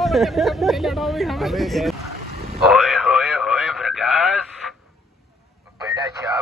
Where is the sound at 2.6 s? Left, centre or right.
Centre.